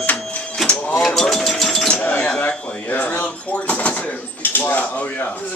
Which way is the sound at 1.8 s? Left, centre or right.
Left.